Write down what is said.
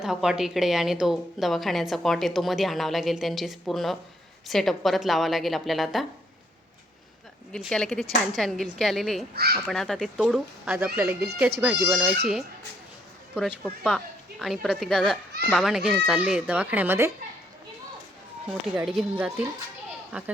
हा कॉट इकडे आणि तो दवाखान्याचा कॉट आहे तो मध्ये आणावा लागेल. त्यांची पूर्ण सेटअप परत लावावा लागेल आपल्याला आता. गिलक्याला किती छान छान गिलके आलेले आहे. आपण आता ते तोडू. आज आपल्याला गिलक्याची भाजी बनवायची आहे. पुराचे पप्पा आणि प्रतीक दादा बाबांना घेऊन चालले दवाखान्यामध्ये. मोठी गाडी घेऊन जातील. आकाश.